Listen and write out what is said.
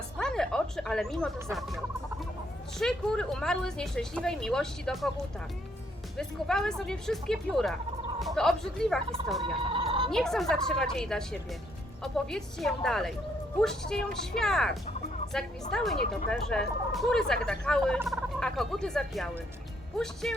Zaspane oczy, ale mimo to zapiał. Trzy kury umarły z nieszczęśliwej miłości do koguta. Wyskubały sobie wszystkie pióra. To obrzydliwa historia. Nie chcę zatrzymać jej dla siebie. Opowiedzcie ją dalej. Puśćcie ją w świat. Zagwizdały nietoperze, kury zagdakały, a koguty zapiały. Puśćcie.